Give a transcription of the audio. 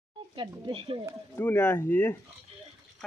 Tunia hi.